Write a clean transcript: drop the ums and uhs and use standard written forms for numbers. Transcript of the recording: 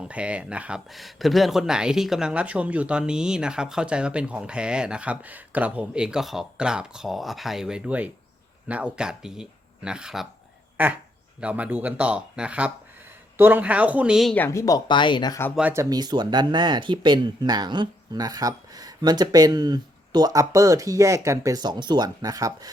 แท้นะครับ เพื่อนๆคนไหนที่กำลังรับชมอยู่ตอนนี้นะครับ เข้าใจว่าเป็นของแท้นะครับ กระผมเองก็ขอกราบขออภัยไว้ด้วยณโอกาสนี้นะครับอ่ะเรามาดูกันต่อนะครับ ตัวรองเท้าคู่นี้อย่างที่บอกไปนะครับ ว่าจะมีส่วนด้านหน้าที่เป็นหนังนะครับ มันจะเป็นตัว upper ที่แยกกันเป็น 2 ส่วนนะครับ